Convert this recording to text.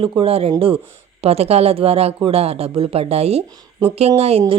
కూడా రెండు పథకాల ద్వారా కూడా డబ్బులు పడ్డాయి. ముఖ్యంగా ఇందులో.